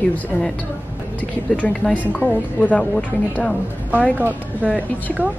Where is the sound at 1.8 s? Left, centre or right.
Centre.